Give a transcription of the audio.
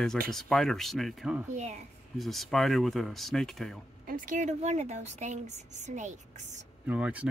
He's like a spider snake, huh? Yes. He's a spider with a snake tail. I'm scared of one of those things, snakes. You don't like snakes?